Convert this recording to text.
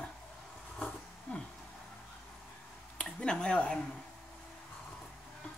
Ebi na mayɛ wɔ ha no.